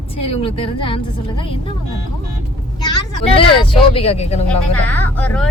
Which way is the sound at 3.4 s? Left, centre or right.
Centre.